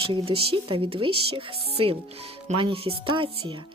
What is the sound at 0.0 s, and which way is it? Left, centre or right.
Speech, centre.